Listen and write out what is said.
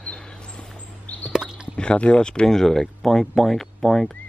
Je gaat heel hard springen zo direct. Poink, poink, poink.